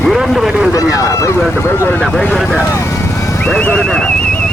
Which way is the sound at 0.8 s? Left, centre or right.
Left.